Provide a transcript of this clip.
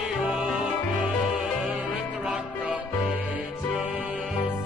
Over in the Rock of Ages.